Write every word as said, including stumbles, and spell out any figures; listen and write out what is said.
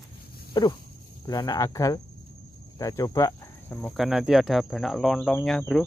Aduh, belanak agal. Kita coba, semoga nanti ada belanak lontongnya bro.